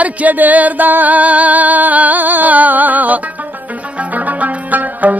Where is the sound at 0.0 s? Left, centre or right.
Right.